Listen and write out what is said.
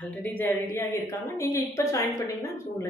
Already ரெடியாகி இருக்காங்க. நீங்கள் இப்போ ஜாயின் பண்ணிங்கன்னா ஜூனில்.